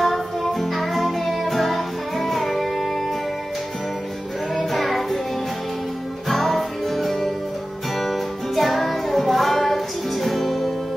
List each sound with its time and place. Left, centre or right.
0.0 s music: centre
4.6 s child singing: centre
6.2 s music: centre